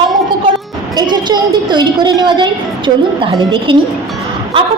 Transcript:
উপকরণ এঁচোড় চিংড়ি তৈরি করে নেওয়া যায়। চলুন তাহলে দেখে নিই।